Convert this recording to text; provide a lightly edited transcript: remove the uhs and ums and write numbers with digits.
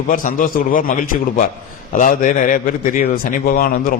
கொடுப்பார், சந்தோஷத்தை கொடுப்பார், மகிழ்ச்சி கொடுப்பார். அதாவது நிறைய பேருக்கு தெரியுது, சனி பகவான் வந்து